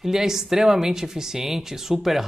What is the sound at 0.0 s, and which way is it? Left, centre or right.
Speech, centre.